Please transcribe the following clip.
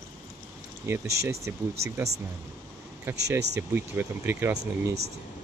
И это счастье будет всегда с нами. Как счастье быть в этом прекрасном месте.